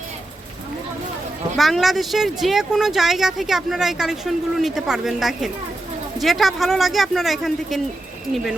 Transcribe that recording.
বাংলাদেশের যে কোনো জায়গা থেকে আপনারা এই কালেকশনগুলো নিতে পারবেন। দেখেন, যেটা ভালো লাগে আপনারা এখান থেকে নেবেন।